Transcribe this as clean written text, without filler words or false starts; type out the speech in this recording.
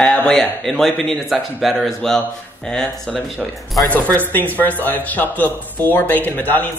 But yeah, in my opinion, it's actually better as well. So let me show you. Alright, so first things first, I've chopped up 4 bacon medallions.